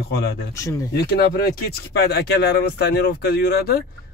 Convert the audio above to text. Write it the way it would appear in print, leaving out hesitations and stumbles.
Qoladi. Shunday. Yoki, например, kechki payt akalarimiz тонировка da yuradi.